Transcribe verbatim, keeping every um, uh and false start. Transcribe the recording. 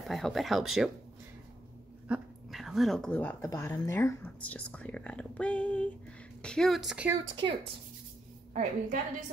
I hope it helps you. Oh, got a little glue out the bottom there. Let's just clear that away. Cute, cute, cute. All right, we gotta do some.